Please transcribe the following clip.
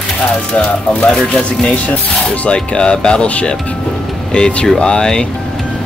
Has a letter designation. There's like a battleship, A through I.